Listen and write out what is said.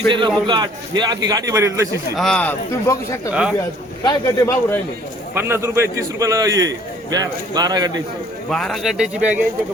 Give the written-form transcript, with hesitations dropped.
फुकाट हे आखी गाडी भरेल तशीच. हा, तुम्ही बघू शकता. हा? खूप आज. काय गड्डे मागू राहिले? 50 रुपये, 30 रुपयाला ये बॅग 12 गड्ड्याची. 12 गड्ड्याची बॅग यांच्या.